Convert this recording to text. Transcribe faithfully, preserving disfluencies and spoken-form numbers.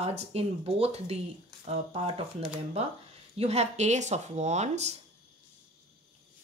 In both the uh, part of November. You have Ace of Wands.